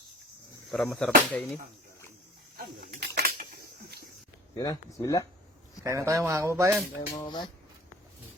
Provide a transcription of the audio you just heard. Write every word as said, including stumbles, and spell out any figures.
Para masarap ang kainin. Yun na, bismillah. Kain na tayo mga kababayan. Tayo mga kababayan.